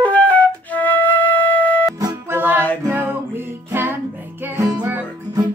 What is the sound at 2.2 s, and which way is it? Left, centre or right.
Music, right.